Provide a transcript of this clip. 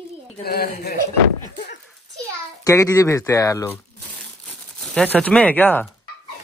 क्या क्या चीजें भेजते हैं यार लोग। क्या सच में है क्या?